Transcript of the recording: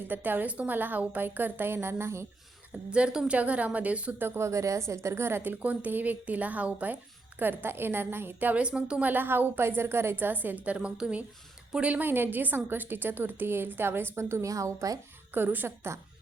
तर त्यावेळेस तुम्हाला हा उपाय करता येणार नाही. जर तुमच्या घरामध्ये सुतक वगैरे असेल तर घरातील कोणत्याही व्यक्तीला हा उपाय करता येणार नाही. त्यावेळेस मग तुम्हाला हा उपाय जर करायचा असेल तर मग तुम्ही पुढील महिन्यात जी संकष्टी चतुर्थी येईल त्यावेळेस पण तुम्ही हा उपाय करू शकता.